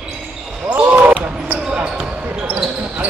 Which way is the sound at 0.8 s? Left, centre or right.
Right.